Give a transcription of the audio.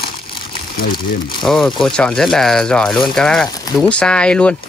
Ôi, cô chọn rất là giỏi luôn các bác ạ. Đúng size luôn.